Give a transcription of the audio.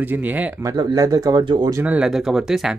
ये है, मतलब लेदर कवर, जो original leather cover थे।